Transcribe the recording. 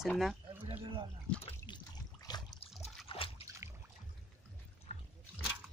না।